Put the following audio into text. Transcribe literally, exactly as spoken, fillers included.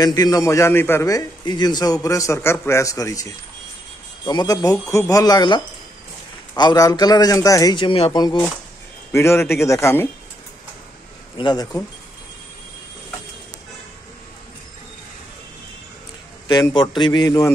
କ୍ୟାଣ୍ଟିନ୍ର ମଜା ନେଇପାରିବେ। ଏଇ ଜିନିଷ ଉପରେ ସରକାର ପ୍ରୟାସ କରିଛେ, ତ ମୋତେ ବହୁତ ଖୁବ୍ ଭଲ ଲାଗିଲା। ଆଉ ରାଉରକେଲାରେ ଯେନ୍ତା ହେଇଛେ, ମୁଇଁ ଆପଣଙ୍କୁ ଭିଡ଼ିଓରେ ଟିକେ ଦେଖାମି। ଏଇଟା ଦେଖୁନ୍, ଟ୍ରେନ୍ ପଟରି ବି ନୂଆ।